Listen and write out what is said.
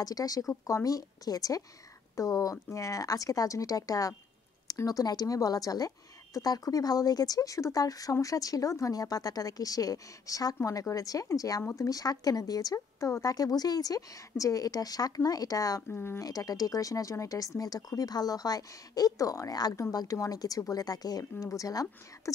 ভাজিটা সে খুব কমই খেয়েছে, তো আজকে তার জন্য এটা একটা নতুন আইটেমই বলা চলে। তো তার খুবই ভালো লেগেছে। শুধু তার সমস্যা ছিল ধনিয়া পাতাটাকে সে শাক মনে করেছে যে আম্মু তুমি শাক কেন দিয়েছো। তো তাকে বুঝিয়েছি যে এটা শাক না, এটা একটা ডেকোরেশনের জন্য, এটার স্মেলটা খুবই ভালো হয়, এই তো আগডুম বাগডুম অনেক কিছু বলে তাকে বুঝালাম। তো।